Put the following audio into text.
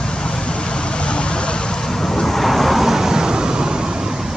(no speech)